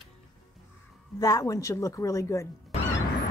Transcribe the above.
That one should look really good.